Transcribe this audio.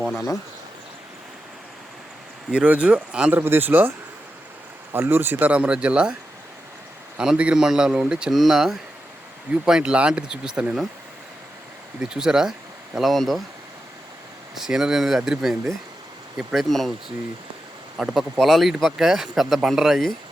బాగున్నాను. ఈరోజు ఆంధ్రప్రదేశ్లో అల్లూరి సీతారామరాజు జిల్లా అనంతగిరి మండలంలో ఉండి చిన్న వ్యూ పాయింట్ లాంటిది చూపిస్తాను నేను. ఇది చూసారా ఎలా ఉందో, సీనరీ అనేది అదిరిపోయింది. ఎప్పుడైతే మనం అటుపక్క పొలాలు, ఇటుపక్క పెద్ద బండరాయి.